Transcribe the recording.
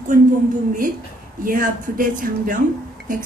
육군본부 및 예하부대 장병.